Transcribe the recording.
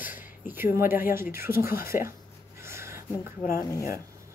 Et que moi derrière j'ai des choses encore à faire. Donc voilà, mais.